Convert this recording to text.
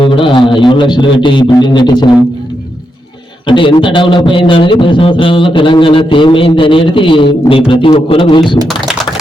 కూడా 7 లక్షలు పెట్టి బిల్డింగ్ కట్టించినాం. అంటే ఎంత డెవలప్ అయింది అనేది 10 సంవత్సరాలలో తెలంగాణ ఏమైంది అనేది మీ ప్రతి ఒక్కరికి తెలుసు.